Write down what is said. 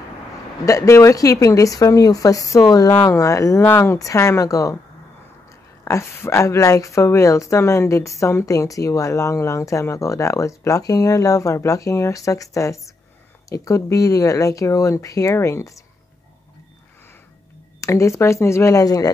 That they were keeping this from you for so long, a long time ago. I'm like, for real, someone did something to you a long, long time ago that was blocking your love or blocking your success. It could be like your own parents. And this person is realizing that